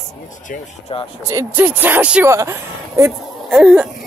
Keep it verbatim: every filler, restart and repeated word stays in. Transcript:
It's Joshua. J- J- Joshua. It's.